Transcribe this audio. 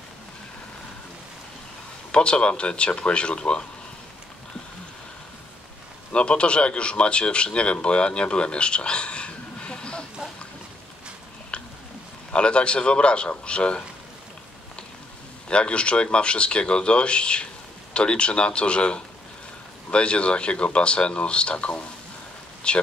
Po co wam te ciepłe źródła? No po to, że jak już macie, nie wiem, bo ja nie byłem jeszcze. Ale tak sobie wyobrażam, że jak już człowiek ma wszystkiego dość, to liczy na to, że wejdzie do takiego basenu z taką ciepłą.